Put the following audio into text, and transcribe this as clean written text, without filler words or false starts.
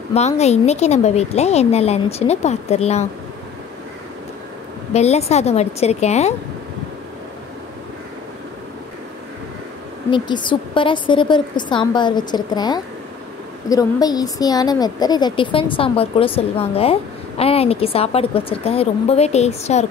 வாங்க இன்றைக்கி நம்ம வீட்டில் என்ன லஞ்சுன்னு பார்த்துடலாம். வெள்ளை சாதம் வடிச்சிருக்கேன். இன்றைக்கி சூப்பராக சிறுபருப்பு சாம்பார் வச்சுருக்கிறேன். இது ரொம்ப ஈஸியான மெத்தட். இதை டிஃபன் சாம்பார் கூட சொல்லுவாங்க. ஆனால் நான் இன்றைக்கி சாப்பாடுக்கு வச்சுருக்கேன். ரொம்பவே டேஸ்ட்டாக இருக்கும்.